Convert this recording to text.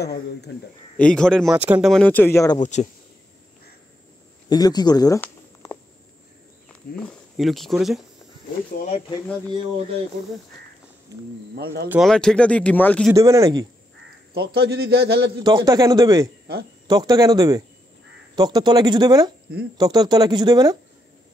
হবে ওইখানটা। এই ঘরের মাঝখানটা মানে হচ্ছে ওই জায়গাটা পড়ছে। এগুলো কি করেছে ওরা? এগুলো কি করেছে? ওই তলায় ঠেকনা দিয়ে ওটা এ করবে, মাল ঢালবে। তলায় ঠেকনা দিয়ে কি মাল কিছু দেবে না নাকি? তক্তা যদি দেয় তাহলে। তক্তা কেন দেবে? হ্যাঁ, তক্তা কেন দেবে? তক্তার তলায় কিছু দেবে না? তক্তার তলায় কিছু দেবে না?